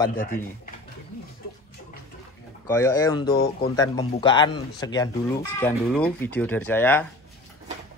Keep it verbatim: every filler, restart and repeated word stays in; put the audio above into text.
Dadi ini. Koyoke untuk konten pembukaan sekian dulu, sekian dulu video dari saya.